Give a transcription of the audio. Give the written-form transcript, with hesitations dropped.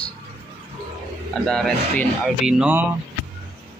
Ada redfin albino.